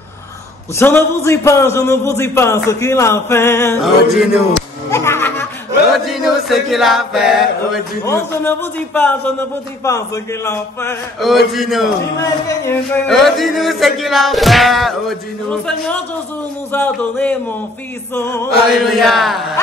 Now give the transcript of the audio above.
Je ne vous dis pas, je ne vous dis pas ce qu'il a fait. Oh, dis-nous. Oh, dis-nous ce qu'il a fait. Oh, dis-nous. Oh, je ne vous dis pas, je ne vous dis pas ce qu'il a fait. Oh, dis-nous. Oh, dis-nous ce qu'il a fait. Oh, dis-nous. Le Seigneur Jésus nous a donné mon fils. Alléluia.